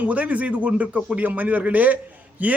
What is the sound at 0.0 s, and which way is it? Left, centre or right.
A man's voice, right.